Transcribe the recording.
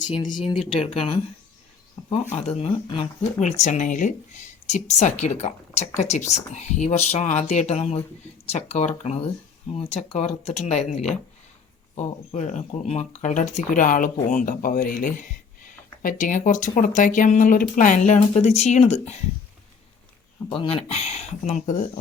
ചീന്തി ചീന്തി ഇട്ടെടുക്കുകയാണ്. അപ്പോൾ അതൊന്ന് നമുക്ക് വെളിച്ചെണ്ണയിൽ ചിപ്സാക്കി എടുക്കാം. ചക്ക ചിപ്സ്. ഈ വർഷം ആദ്യമായിട്ടാണ് നമ്മൾ ചക്ക വറക്കണത്. ചക്ക വറുത്തിട്ടുണ്ടായിരുന്നില്ല. അപ്പോൾ മക്കളുടെ അടുത്തേക്ക് ഒരാൾ പോകുന്നുണ്ട്. അപ്പോൾ അവരേൽ പറ്റിയെങ്കിൽ കുറച്ച് കൊടുത്തേക്കാം എന്നുള്ളൊരു പ്ലാനിലാണ് ഇപ്പോൾ ഇത് ചെയ്യണത്. അപ്പോൾ അങ്ങനെ അപ്പോൾ നമുക്കത്.